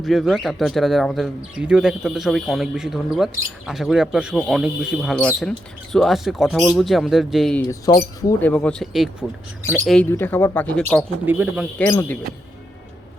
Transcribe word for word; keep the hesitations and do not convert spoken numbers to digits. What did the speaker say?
প্রিয় ভিউয়ার্স, আপনারা যারা যারা আমাদের ভিডিও দেখেন তাদের সবাইকে অনেক বেশি ধন্যবাদ। আশা করি আপনারা সবাই অনেক বেশি ভালো আছেন। সো আজকে কথা বলবো যে আমাদের যেই সফট ফুড এবং হচ্ছে এগ ফুড, মানে এই দুইটা খাবার পাখিকে কখন দিবেন এবং কেন দিবেন।